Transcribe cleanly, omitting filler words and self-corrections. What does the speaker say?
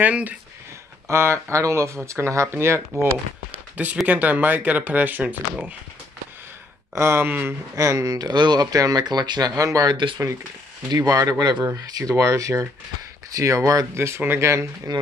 And I don't know if it's gonna happen yet. Well, this weekend I might get a pedestrian signal. And a little update on my collection. I unwired this one, dewired it, whatever. See the wires here. See, I wired this one again in